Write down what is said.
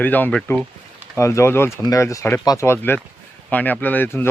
घरी जाऊन भेटू. जवळजवळ संध्याकाळचे 5:30 वाजलेत आणि आपल्याला इथून.